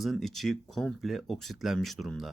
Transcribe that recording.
İçi komple oksitlenmiş durumda.